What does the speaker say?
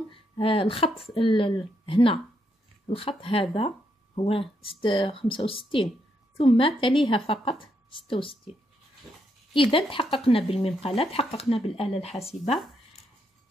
الخط هنا، الخط هذا هو 65، ثم تليها فقط 66. إذا تحققنا بالمنقلة، تحققنا بالآلة الحاسبة.